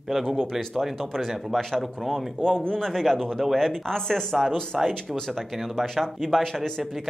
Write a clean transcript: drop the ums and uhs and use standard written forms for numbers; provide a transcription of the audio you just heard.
Pela Google Play Store. Então, por exemplo, baixar o Chrome ou algum navegador da web, acessar o site que você está querendo baixar e baixar esse aplicativo.